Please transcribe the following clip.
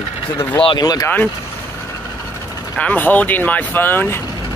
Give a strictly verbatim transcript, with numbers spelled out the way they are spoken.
To the vlog, and look, I'm I'm holding my phone.